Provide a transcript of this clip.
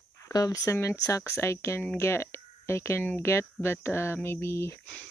Of cement sacks I can get, but maybe.